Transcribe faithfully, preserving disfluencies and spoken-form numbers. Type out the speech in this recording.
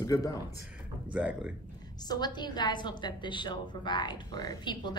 A good balance. Exactly. So what do you guys hope that this show will provide for people